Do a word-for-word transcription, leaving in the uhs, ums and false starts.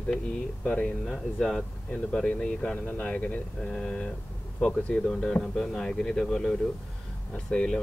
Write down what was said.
ഈ പറയുന്ന സാക്ക് എന്ന് പറയുന്ന ഈ കാണുന്ന നായകനെ ഫോക്കസ് ചെയ്തുകൊണ്ടാണ്. അപ്പോൾ നായകന് ഇതേപോലെ ഒരു അസൈലം.